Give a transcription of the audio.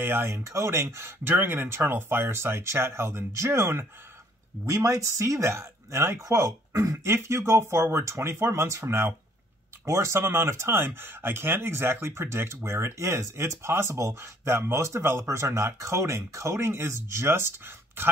AI and coding during an internal fireside chat held in June, we might see that. And I quote, "If you go forward 24 months from now, or some amount of time, I can't exactly predict where it is. It's possible that most developers are not coding. Coding is just